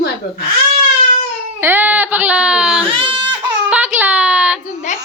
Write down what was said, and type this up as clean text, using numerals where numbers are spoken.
এ পাগলা পাগলা। দেখ।